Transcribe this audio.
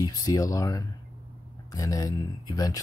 CLR, and then eventually.